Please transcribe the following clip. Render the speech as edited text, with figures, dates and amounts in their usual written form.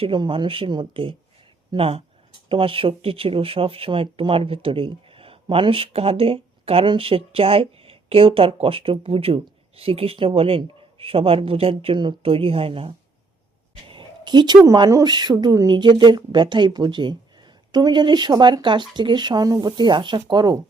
ছিল মানুষের মধ্যে না, তোমার শক্তি ছিল সব সময় তোমার ভেতরেই। মানুষ কাঁদে কারণ সে চায় কেউ তার কষ্ট বুঝুক। শ্রীকৃষ্ণ বলেন, সবার বোঝার জন্য তৈরি হয় না। কিছু মানুষ শুধু নিজেদের ব্যথাই বোঝে। তুমি যদি সবার কাছ থেকে সহানুভূতি আশা করো।